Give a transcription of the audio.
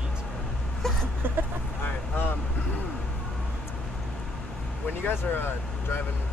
Alright, when you guys are driving